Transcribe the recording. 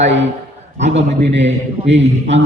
আগামী দিনে এই।